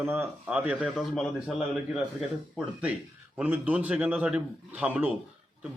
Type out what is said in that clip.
आत येता येताच मला दिसायला लागलं की रात्री काय पडतंय, म्हणून मी 2 सेकंदासाठी थांबलो. ते.